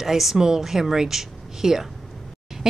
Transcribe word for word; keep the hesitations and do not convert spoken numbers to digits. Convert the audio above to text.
A small hemorrhage here.